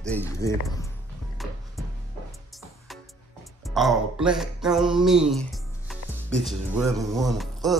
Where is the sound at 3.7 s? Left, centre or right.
Centre.